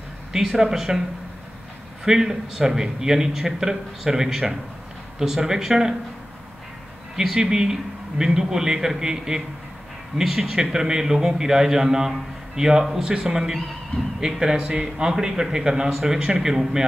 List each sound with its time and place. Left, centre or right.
0.3 s a man's voice: centre
2.0 s a man's voice: centre
7.2 s a man's voice: centre